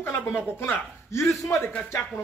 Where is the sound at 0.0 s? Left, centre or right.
Left.